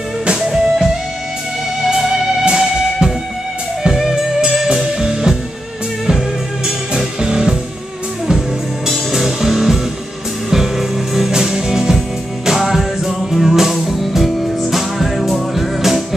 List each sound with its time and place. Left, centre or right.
0.4 s music: centre
1.9 s music: centre
8.8 s music: centre
12.4 s music: centre